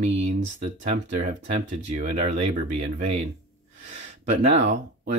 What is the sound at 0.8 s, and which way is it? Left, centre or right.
Speech, right.